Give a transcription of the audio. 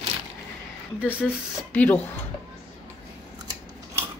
This is पिरो।